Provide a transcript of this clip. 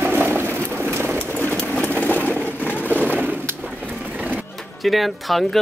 今天堂哥。